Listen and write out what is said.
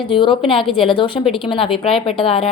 യൂറോപ്പിനാകെ ജലദോഷം പിടിക്കുമെന്ന് അഭിപ്രായപ്പെട്ടത് ആരാണ്?